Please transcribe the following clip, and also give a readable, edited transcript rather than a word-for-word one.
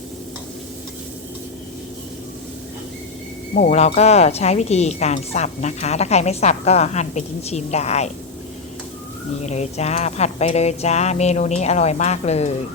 หมูเราก็ใช้วิธีการสับนะคะ ถ้าใครไม่สับก็หั่นเป็นชิ้นๆได้ นี่เลยจ้า ผัดไปเลยจ้า เมนูนี้อร่อยมากเลย